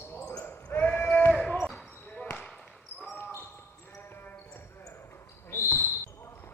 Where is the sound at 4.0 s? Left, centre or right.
Left.